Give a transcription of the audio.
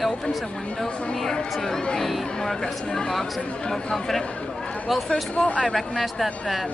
It opens a window for me to be more aggressive in the box and more confident. Well, first of all, I recognize that the